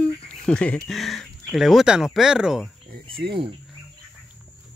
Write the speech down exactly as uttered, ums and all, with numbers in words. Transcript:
¿Le gustan los perros? Eh, sí.